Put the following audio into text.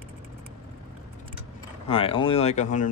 All right, only like 100.